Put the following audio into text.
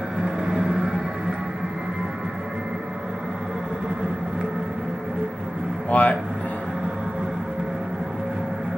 Ouais.